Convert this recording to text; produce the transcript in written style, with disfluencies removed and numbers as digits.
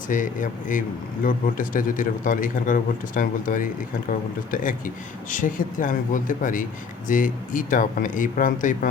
এই লোড ভোল্টেজটা যদি এরকম, তাহলে এখানকার ভোল্টেজটা আমি বলতে পারি এখানকার ভোল্টেজটা একই। সেক্ষেত্রে আমি বলতে পারি যে ইটা মানে এই প্রান্ত এই প্রান্ত।